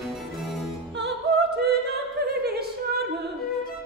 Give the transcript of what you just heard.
Amour, tu n'as que des charmes.